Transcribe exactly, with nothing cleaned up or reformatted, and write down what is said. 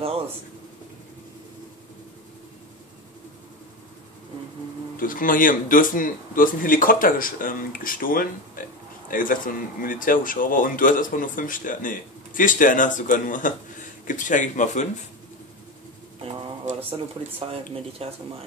Aus. Du hast, guck mal hier, du hast einen, du hast einen Helikopter ges ähm, gestohlen. Er hat gesagt, so ein Militärhubschrauber und du hast erstmal nur fünf Sterne. Nee, vier Sterne hast du sogar nur. Gibt es eigentlich mal fünf? Ja, aber das ist ja nur Polizei, Militär ist immer.